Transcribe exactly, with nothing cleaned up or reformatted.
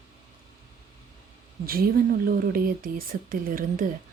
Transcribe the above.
ஜீவனுள்ளோருடைய தேசத்திலிருந்து.